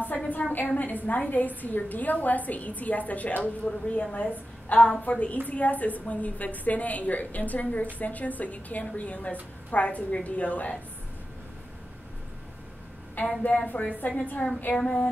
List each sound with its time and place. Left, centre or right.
0.3 s a sound: left
0.7 s a woman's voice: left
13.2 s a woman's voice: left